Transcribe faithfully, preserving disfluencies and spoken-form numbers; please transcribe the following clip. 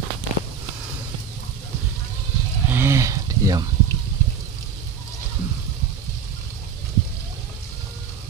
Eh, diam.